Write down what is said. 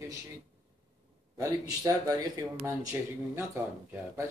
کشید، ولی بیشتر برای خیابون منوچهری و اینا کار می‌کرد. بعد.